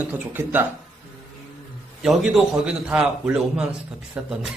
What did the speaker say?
더 좋겠다. 여기도 거기도 다 원래 5만 원씩 더 비쌌던데.